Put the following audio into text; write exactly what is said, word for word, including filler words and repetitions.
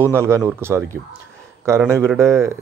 നൽകാൻ ഇവർക്ക് സാധിക്കും. കാരണം ഇവരുടെ